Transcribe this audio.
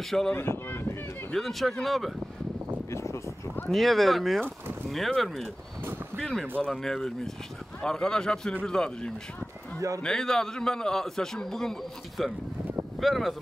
Eşyaları. Gidin çekin abi. Geçmiş olsun çok. Niye vermiyor? Niye vermiyor? Bilmiyorum falan niye vermiyor işte. Arkadaş hepsini bir dağıtıcıymış. Neyi dağıtıcım ben seçim bugün istemiyorum. Vermesin.